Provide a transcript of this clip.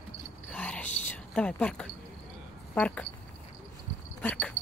Хорошо. Давай, парк. Парк. Парк.